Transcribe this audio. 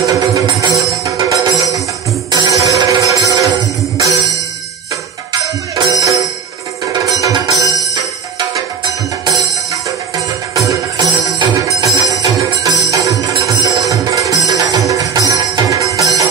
(no speech)